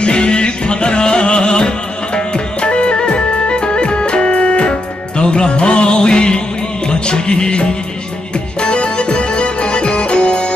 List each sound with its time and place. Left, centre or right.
0.0 s music: left